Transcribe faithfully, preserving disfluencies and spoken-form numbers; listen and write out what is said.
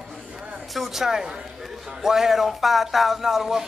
Two Chainz. Boy had on five thousand dollars worth.